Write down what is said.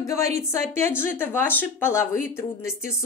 Говорится, опять же, это ваши половые трудности.